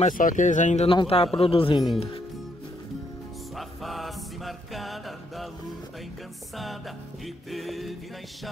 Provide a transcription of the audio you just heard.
Mas só que eles ainda não tá produzindo ainda. Sua face marcada da luta incansada que teve na enxada.